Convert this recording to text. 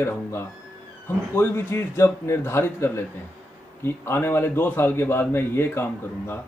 रहूँगा। हम कोई भी चीज़ जब निर्धारित कर लेते हैं कि आने वाले 2 साल के बाद मैं ये काम करूँगा।